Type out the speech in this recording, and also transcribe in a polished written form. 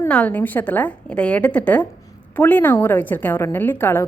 4 நிமிஷத்தில் இதை எடுத்துட்டு புளி நான் ஊற வச்சுருக்கேன். ஒரு நெல்லிக்காய் அளவு.